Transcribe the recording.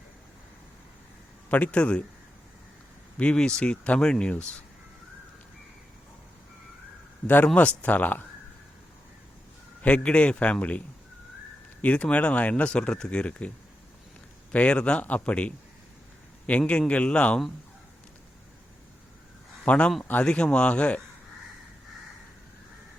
படித்தது BBC Tamil news. Dharmasthala, Hegde family. இதுக்கு மேலே நான் என்ன சொல்கிறதுக்கு இருக்குது? பெயர் தான் அப்படி. எங்கெங்கெல்லாம் பணம் அதிகமாக.